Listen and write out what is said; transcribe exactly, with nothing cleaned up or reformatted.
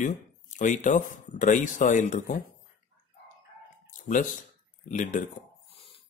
Weight of dry soil இருக்கும், plus lid இருக்கும்.